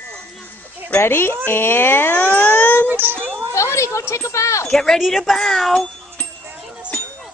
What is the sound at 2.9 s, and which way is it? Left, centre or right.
Children playing, right.